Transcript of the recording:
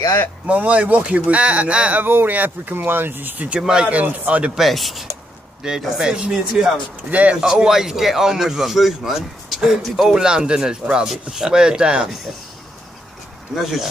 My mate Rocky was out of all the African ones, it's the Jamaicans are the best. They're the best. They always get on with them. Truth, man. All Londoners, bruv. Swear down. That's the